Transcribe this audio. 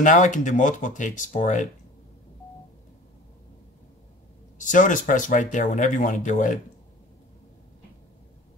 Now I can do multiple takes for it. So just press right there whenever you want to do it.